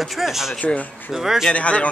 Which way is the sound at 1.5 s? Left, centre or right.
Left.